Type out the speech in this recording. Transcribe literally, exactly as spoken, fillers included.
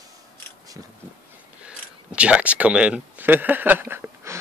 Jack's come in.